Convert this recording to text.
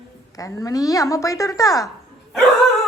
கண்மணி, அம்மா போயிட்டு வரட்டா?